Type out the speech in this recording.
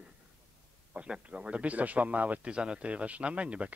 Azt nem tudom, hogy De biztos van már vagy 15 éves, nem? Mennyibe